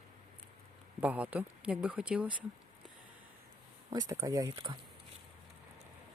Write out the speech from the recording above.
Багато, як би хотілося. Ось така ягідка.